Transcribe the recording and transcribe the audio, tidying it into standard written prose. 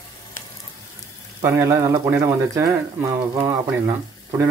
பாருங்கள், எல்லாம் நல்லா பொன்னிறம் வந்துச்சு. நம்ம ஆஃப் பண்ணிடலாம். பொன்னிறம்.